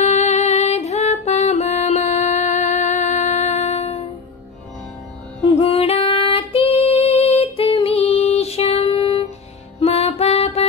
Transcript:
ध प म म। गुणातीतमीशं म प प।